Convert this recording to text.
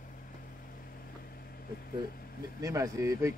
Et nimesi kõik.